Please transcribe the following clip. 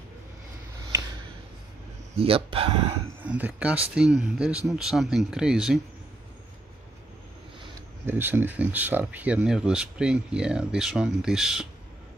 Yep, the casting, there is not something crazy. There is anything sharp here near to the spring. Yeah, this one, this.